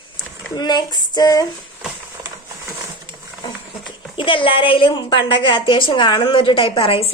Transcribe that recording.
Next, ഇതെല്ലാവരെയും പണ്ടൊക്കെ അത്യാവശ്യം കാണുന്ന ഒരു ടൈപ്പ്.